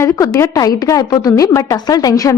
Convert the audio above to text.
అది కొద్దిగా టైట్ గా అయిపోతుంది, బట్ అస్సలు టెన్షన్.